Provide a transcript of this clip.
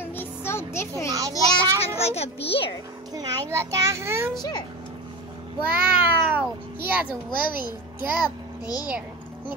He's so different. He has kind of like a beard. Can I look at him? Sure. Wow, he has a really good beard.